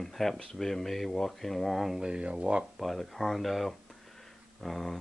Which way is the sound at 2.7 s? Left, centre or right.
Centre.